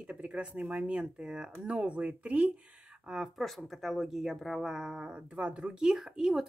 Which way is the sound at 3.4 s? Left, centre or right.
Centre.